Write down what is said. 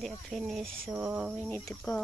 They are finished, so we need to go.